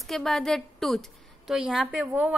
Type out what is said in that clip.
उसके बाद है टूथ। तो यहाँ पे वो।